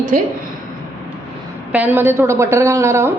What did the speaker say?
इथे पॅनमध्ये थोडं बटर घालणार आहोत.